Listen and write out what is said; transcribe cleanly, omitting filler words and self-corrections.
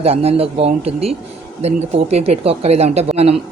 అది అన్నంలోకి బాగుంటుంది. దానికి పోపు ఏం పెట్టుకోక్కర్లేదు. అంటే మనం.